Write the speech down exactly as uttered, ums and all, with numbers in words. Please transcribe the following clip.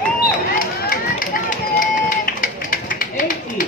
Eighty.